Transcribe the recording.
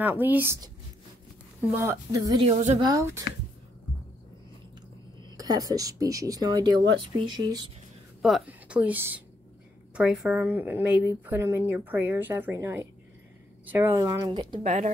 Not least, what the video is about. Catfish species. No idea what species, but please pray for him and maybe put him in your prayers every night. So I really want him to get better.